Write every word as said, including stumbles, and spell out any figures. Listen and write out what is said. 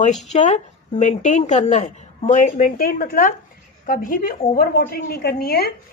Moisture maintain करना है। Maintain मतलब कभी भी ओवर वाटरिंग नहीं करनी है।